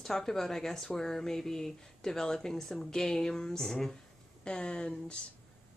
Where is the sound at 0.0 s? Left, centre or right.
Centre.